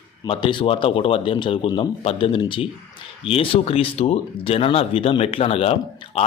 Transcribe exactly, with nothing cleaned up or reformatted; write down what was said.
మత్తయి సువార్త ఒకటో అధ్యాయం చదువుకుందాం, పద్దెనిమిది నుంచి. యేసుక్రీస్తు జనన విధమెట్లనగా.